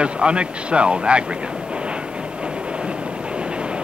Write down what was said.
Unexcelled aggregate.